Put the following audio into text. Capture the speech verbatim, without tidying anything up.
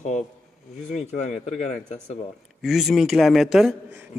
Xo'p, yuz ming kilometr garantiyasi bor. Yuz ming kilometr.